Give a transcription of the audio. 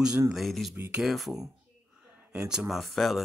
Ladies, be careful. And to my fellas,